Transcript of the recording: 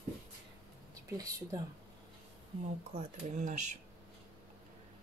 Теперь сюда мы укладываем наш.